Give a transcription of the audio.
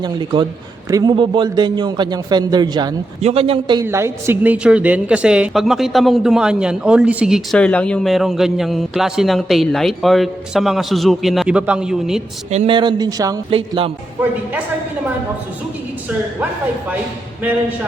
Likod. Removable din yung kanyang fender dyan. Yung kanyang tail light, signature din kasi pag makita mong dumaan yan, only si Gixxer lang yung merong ganyang klase ng tail light or sa mga Suzuki na iba pang units. And meron din siyang plate lamp. For the SRP naman of Suzuki Gixxer 155, meron siya.